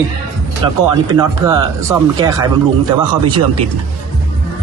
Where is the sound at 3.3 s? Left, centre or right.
Right.